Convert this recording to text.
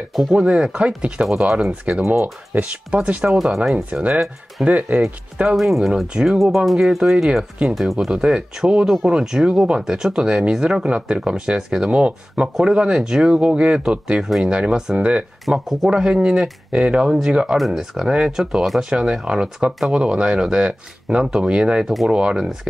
ここでね、帰ってきたことはあるんですけども、出発したことはないんですよね。で、北ウィングの15番ゲートエリア付近ということで、ちょうどこの15番ってちょっとね、見づらくなってるかもしれないですけども、まあ、これがね、15ゲートっていう風になりますんで、まあ、ここら辺にね、ラウンジがあるんですかね。ちょっと私はね、使ったことがないので、なんとも言えないところはあるんですけ